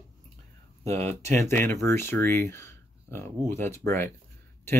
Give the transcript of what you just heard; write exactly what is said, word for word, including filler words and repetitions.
The tenth anniversary, uh, ooh, that's bright.